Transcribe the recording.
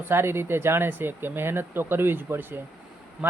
સારી રીતે જાણે છે કે મહેનત તો કરવી જ પડશે.